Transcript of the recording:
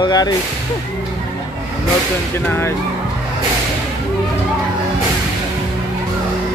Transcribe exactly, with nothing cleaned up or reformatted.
গাড়ি নতুন কেনা হয়েছে।